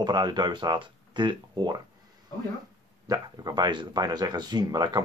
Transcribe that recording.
Op Radio Duivenstraat te horen. Oh ja? Ja, ik kan bijna zeggen zien, maar dat kan.